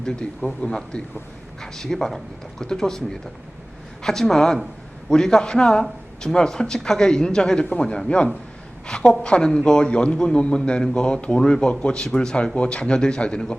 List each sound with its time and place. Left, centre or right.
0.0 s speech: centre